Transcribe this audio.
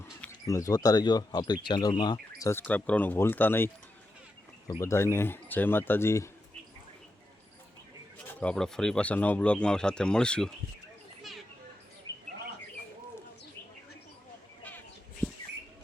તમે જોતા રહેજો. આપણી ચેનલમાં સબસ્ક્રાઈબ કરવાનું ભૂલતા નહીં. તો બધાને જય માતાજી. તો આપણે ફરી પાછા નવા બ્લોગમાં સાથે મળશું.